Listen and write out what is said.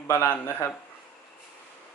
Balance นะครับ